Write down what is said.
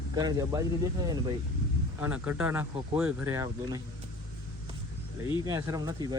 કારણ કે બાજરી દેખાય ને ભાઈ, આના કટા નાખો કોઈ ઘરે આવતો નહીં, એટલે એ કાંઈ શરમ નથી ભાઈ.